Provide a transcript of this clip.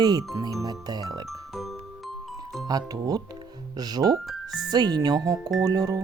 Блакитний метелик. А тут жук синього кольору.